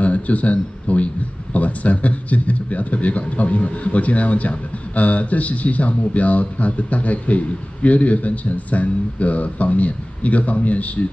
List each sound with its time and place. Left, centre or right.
0.0 s a man's voice: left